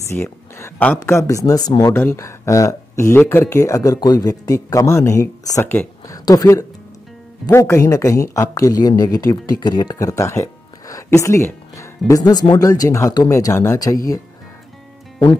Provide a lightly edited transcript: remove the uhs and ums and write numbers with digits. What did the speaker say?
आपका business model लेकर के अगर कोई व्यक्ति कमा नहीं सके तो फिर वो कहीं ना कहीं आपके लिए नेगेटिविटी क्रिएट करता है। इसलिए बिजनेस मॉडल जिन हाथों में जाना चाहिए उन।